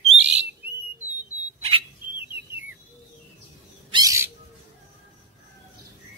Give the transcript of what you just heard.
(no speech)